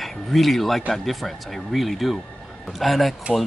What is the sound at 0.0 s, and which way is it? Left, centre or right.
Speech, centre.